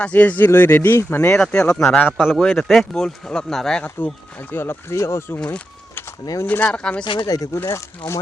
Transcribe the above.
কাঁচি চাচি লৈ ৰেডি, মানে তাতে অলপ নাৰা কাটবা লাগব। এই তাতে ব'ল, অলপ নাৰাই কাটো। আজি অলপ ফ্ৰী আছোঁ মই, মানে কোনদিনা আৰু কামে চামে যাই থাকোঁ দে সময়।